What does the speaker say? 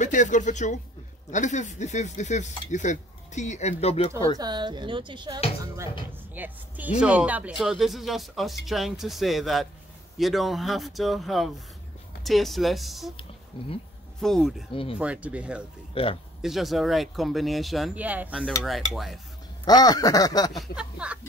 It tastes good for you. And this is you said TNW curry. Total Nutrition and Wellness. Yes. TNW. So this is just us trying to say that you don't have to have tasteless food for it to be healthy. Yeah. It's just the right combination. Yes. And the right wife.